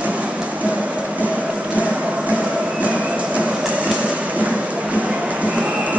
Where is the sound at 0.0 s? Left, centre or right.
Right.